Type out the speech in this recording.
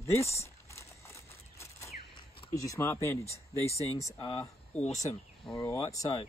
This is your smart bandage. These things are awesome. All right, so